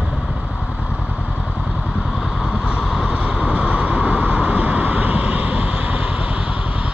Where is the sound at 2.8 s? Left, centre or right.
Centre.